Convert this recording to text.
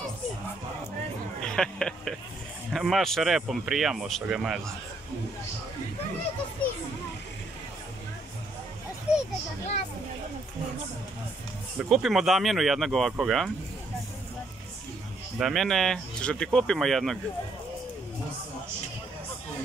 Maše repom prijamu što ga maze. Da kupimo Damjanu jednog ovakvog, a? Damjane, ćeš da ti kupimo jednog?